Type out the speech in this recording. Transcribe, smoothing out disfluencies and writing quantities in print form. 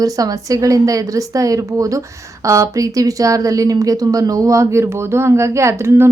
ಸಮಸ್ಯೆಗಳಿಂದ ಎದುರಿಸ್ತಾ ಇರ್ಬೋದು. ಪ್ರೀತಿ ವಿಚಾರದಲ್ಲಿ ನಿಮಗೆ ತುಂಬ ನೋವಾಗಿರ್ಬೋದು. ಹಾಗಾಗಿ ಅದರಿಂದ.